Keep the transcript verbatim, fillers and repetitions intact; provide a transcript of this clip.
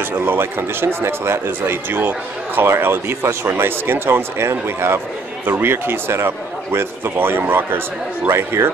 In low light conditions. Next to that is a dual color L E D flash for nice skin tones, and we have the rear key set up with the volume rockers right here.